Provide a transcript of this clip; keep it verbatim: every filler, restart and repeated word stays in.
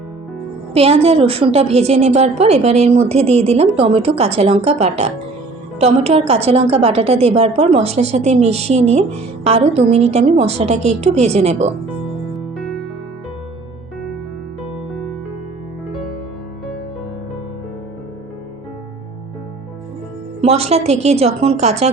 পেঁয়াজ আর রসুনটা ভেজে নেবার পর এবার এর মধ্যে দিয়ে দিলাম টমেটো, কাঁচা লঙ্কা বাটা। টমেটো আর কাঁচা লঙ্কা বাটাটা দেবার পর মশলার সাথে মিশিয়ে নিয়ে আরও দু মিনিট আমি মশলাটাকে একটু ভেজে নেব। মশলা থেকে যখন কাঁচা